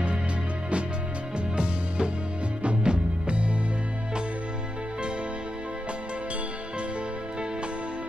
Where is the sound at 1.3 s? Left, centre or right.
Right.